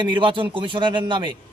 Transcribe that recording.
নির্বাচন কমিশনারের নামে।